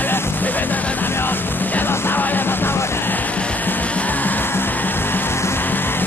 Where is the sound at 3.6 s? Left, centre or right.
Left.